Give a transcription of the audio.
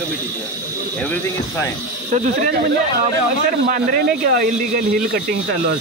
Everything is fine. Sir, दुसरें म्हणजे sir, मांद्रेन एक illegal hill cutting चालू.